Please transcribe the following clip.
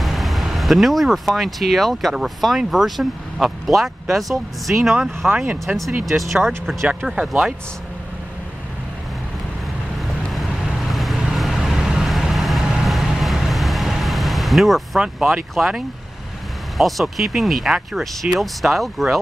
The newly refined TL got a refined version of black bezeled xenon high intensity discharge projector headlights. Newer front body cladding, also keeping the Acura Shield style grille.